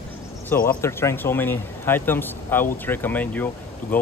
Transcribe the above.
So after trying so many items, I would recommend you to go